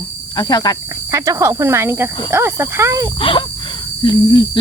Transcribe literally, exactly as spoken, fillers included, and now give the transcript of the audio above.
เอาแค่กัด ถ้าเจ้าของเพิ่นมานี่ก็คือ เออสะพาย